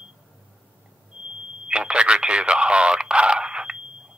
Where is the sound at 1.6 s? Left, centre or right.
Centre.